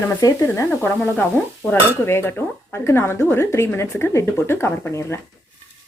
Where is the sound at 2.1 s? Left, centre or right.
Left.